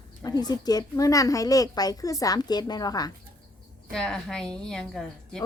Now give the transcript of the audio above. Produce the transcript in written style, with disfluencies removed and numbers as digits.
วันที่ 17 มื้อนั้นให้เลขไปคือ 37 แม่นบ่ค่ะ ก็ให้อิหยังก็